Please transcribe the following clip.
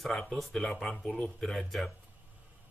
180 derajat.